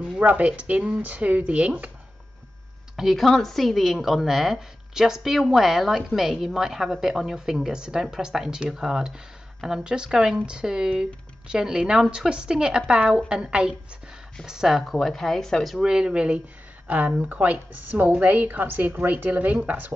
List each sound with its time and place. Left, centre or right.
0.0 s speech: right
3.0 s a woman's voice: centre
15.8 s a woman's voice: centre; by 19.9 s right